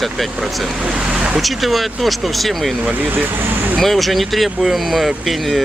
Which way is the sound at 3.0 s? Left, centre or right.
Right.